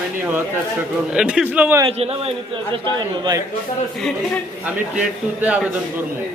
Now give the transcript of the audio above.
হওয়ার চেষ্টা করবো। ডিপ্লোমা আছে সেনাবাহিনী চেষ্টা করবো ভাই। আমি ট্রেড 2-তে আবেদন করবো।